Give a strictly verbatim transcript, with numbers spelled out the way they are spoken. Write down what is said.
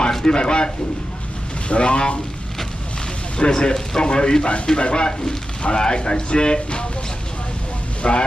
一百块，得了哦，谢谢。综合鱼板一百块，好来感谢，来。